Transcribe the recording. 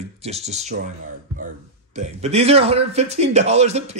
Just destroying our thing. But these are $115 a piece.